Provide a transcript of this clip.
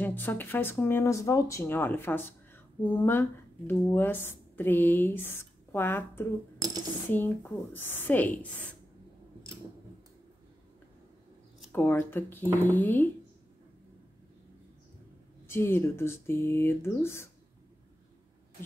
Gente, só que faz com menos voltinha, olha, eu faço uma, duas, três, quatro, cinco, seis. Corto aqui, tiro dos dedos.